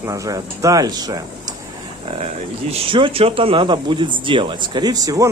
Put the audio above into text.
Же, дальше. Еще что-то надо будет сделать. Скорее всего,